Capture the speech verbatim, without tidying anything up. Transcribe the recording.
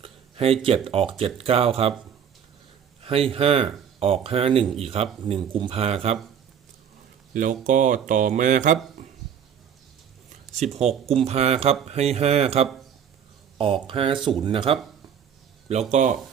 ให้ เจ็ด ออก เจ็ดเก้า ครับ ให้ ห้า ออก ห้าหนึ่ง อีกครับ หนึ่ง กุมภาครับ แล้วก็ต่อมาครับ สิบหก กุมภาครับ ให้ ห้า ครับ ออก ห้าสิบ นะครับ แล้วก็